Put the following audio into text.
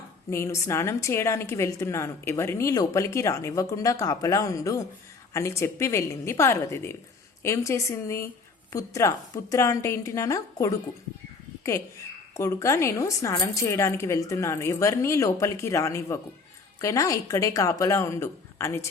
నేను స్నానం చేయడానికి వెళ్తున్నాను, ఎవరినీ లోపలికి రానివ్వకుండా కాపలా ఉండు అని చెప్పి వెళ్ళింది పార్వతీదేవి. ఏం చేసింది? పుత్ర, పుత్ర అంటే ఏంటి నాన్న? కొడుకు. ఓకే, కొడుక నేను స్నానం చేయడానికి వెళ్తున్నాను, ఎవరినీ లోపలికి రానివ్వకు, ఓకేనా, ఇక్కడే కాపలా ఉండు అని.